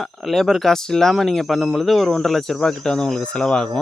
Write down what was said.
Labour cost இல்லாமல் நீங்கள் பண்ணும்பொழுது ஒரு 1.5 லட்ச ரூபா கிட்ட வந்து உங்களுக்கு செலவாகும்.